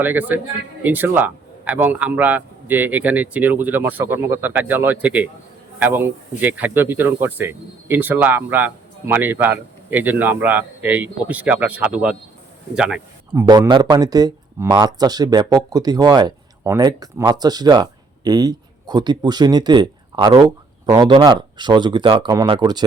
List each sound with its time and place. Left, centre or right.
0.0 s speech: centre
13.5 s speech: centre